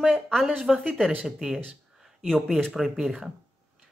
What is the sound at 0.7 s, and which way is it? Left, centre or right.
Speech, centre.